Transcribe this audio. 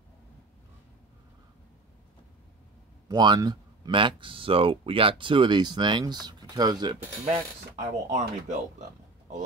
One mech, so we got two of these things, because if it's mechs, I will army build them.